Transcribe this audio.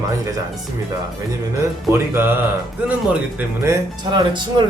많이 내지 않습니다. 왜냐면은 머리가 뜨는 머리이기 때문에 차라리 층을